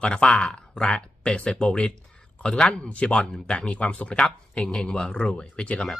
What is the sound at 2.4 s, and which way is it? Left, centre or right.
Music, centre.